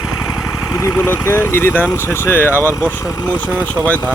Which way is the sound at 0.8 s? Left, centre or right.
Left.